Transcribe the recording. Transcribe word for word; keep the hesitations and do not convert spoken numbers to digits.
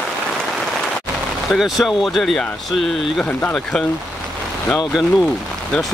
这个漩涡这里啊，是一个很大的坑，然后跟路那个水。